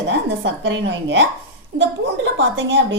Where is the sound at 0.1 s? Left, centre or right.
Right.